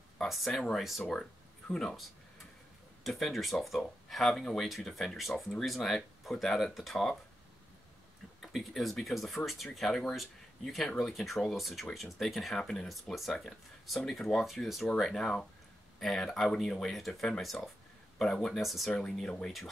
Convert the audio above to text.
A samurai sword. Who knows? Defend yourself, though. Having a way to defend yourself. And the reason I put that at the top is because the first three categories, you can't really control those situations. They can happen in a split second. Somebody could walk through this door right now, and I would need a way to defend myself, but I wouldn't necessarily need a way to